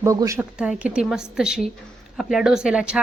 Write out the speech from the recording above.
बघू शकताय किती मस्तशी आपल्या डोसेला छान.